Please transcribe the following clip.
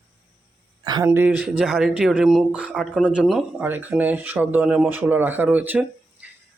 হান্ডির যে হাঁড়িটি, ওটির মুখ আটকানোর জন্য। আর এখানে সব ধরনের মশলা রাখা রয়েছে।